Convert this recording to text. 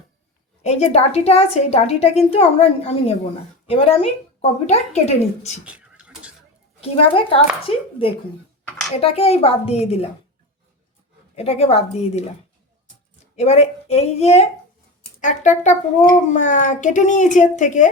এই যে ডাঁটিটা আছে, এই ডাঁটিটা কিন্তু আমি নেব না। এবারে আমি কপিটা কেটে নিচ্ছি। কিভাবে কাটছি দেখুন। এটাকে এই বাদ দিয়ে দিলাম, এটাকে বাদ দিয়ে দিলাম। এবারে এই যে একটা একটা পুরো কেটে নিয়েছি এর থেকে।